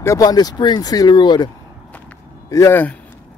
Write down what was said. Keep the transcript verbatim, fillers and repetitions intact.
Up on the Springfield Road. Yeah.